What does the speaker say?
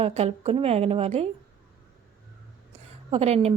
కలుపుకొని వేగనివ్వాలి. ఒక 2.